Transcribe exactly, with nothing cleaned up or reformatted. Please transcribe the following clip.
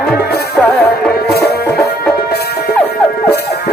পারি রে।